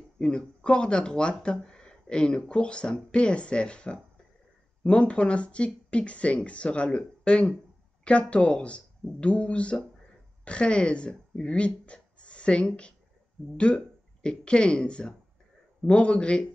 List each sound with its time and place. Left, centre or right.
0.2 s speech: centre